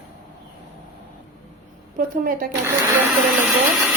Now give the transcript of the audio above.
প্রথমে এটাকে আমরা গ্রেট করে নেব।